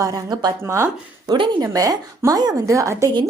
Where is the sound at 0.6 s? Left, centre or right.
Right.